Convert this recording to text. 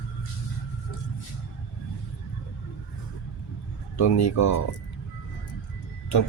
ต้นนี้ก็ ตั้ง